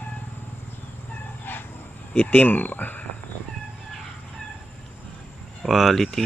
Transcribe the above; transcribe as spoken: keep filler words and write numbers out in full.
Itim. Quality.